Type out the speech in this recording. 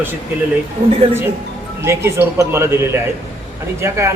घोषित केलेले तोंडी का लेखी? लेखी स्वरूपात मला दिलेले आहेत आणि ज्या काय.